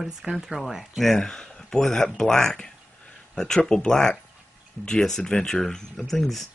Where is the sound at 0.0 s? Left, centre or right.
Centre.